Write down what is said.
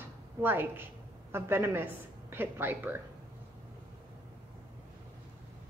Like a venomous pit viper.